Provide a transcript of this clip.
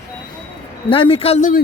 नाही, मी काल नवीन.